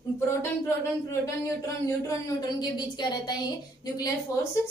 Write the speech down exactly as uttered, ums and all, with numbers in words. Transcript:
Proton proton proton neutron neutron neutron के बीच क्या रहता है, न्यूक्लियर फोर्स।